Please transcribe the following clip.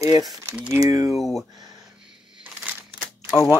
If you are